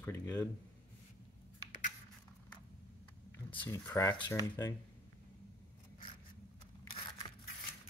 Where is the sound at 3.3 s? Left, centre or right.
Centre.